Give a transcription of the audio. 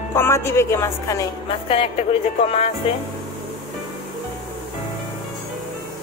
কমা দিবে কে মাঝখানে? মাঝখানে একটা করে যে কমা আছে।